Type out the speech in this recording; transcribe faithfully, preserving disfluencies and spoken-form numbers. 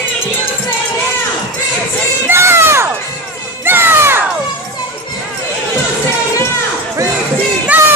No! No! No!